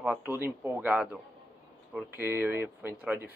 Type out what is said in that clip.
Tava todo empolgado, porque eu ia entrar de